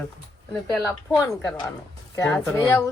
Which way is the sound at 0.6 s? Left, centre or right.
Centre.